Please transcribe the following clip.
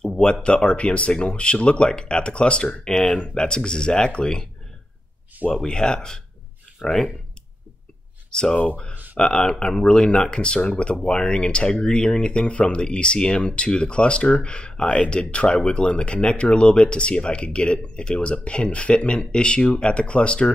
what the RPM signal should look like at the cluster. And that's exactly what we have, right? So I'm really not concerned with the wiring integrity or anything from the ECM to the cluster. I did try wiggling the connector a little bit to see if I could get it, if it was a pin fitment issue at the cluster.